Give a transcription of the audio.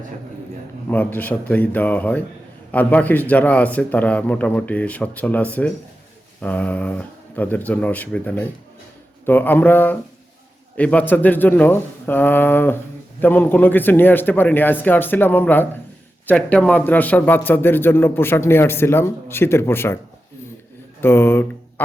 মাদ্রাসাতেই দেওয়া হয়। আর বাকি যারা আছে তারা মোটামুটি সচ্ছল আছে, তাদের জন্য অসুবিধা নেই। তো আমরা এই বাচ্চাদের জন্য তেমন কোনো কিছু নিয়ে আসতে পারিনি। আজকে আসছিলাম আমরা চারটা মাদ্রাসার বাচ্চাদের জন্য পোশাক নিয়ে আসছিলাম, শীতের পোশাক। তো।